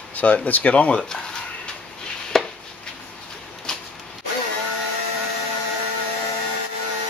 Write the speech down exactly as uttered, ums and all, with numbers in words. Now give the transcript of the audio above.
So let's get on with it.